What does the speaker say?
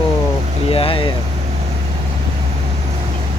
เคลียร์ให้